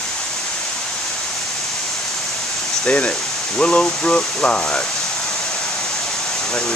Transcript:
Staying at Willowbrook Lodge. I like we